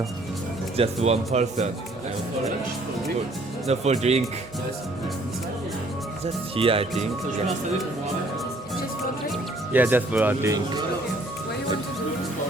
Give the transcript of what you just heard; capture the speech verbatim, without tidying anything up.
Just one person. For, no, for drink. Just here, I think. Yeah. Just for drink? Yeah, just for a drink. What you want to do?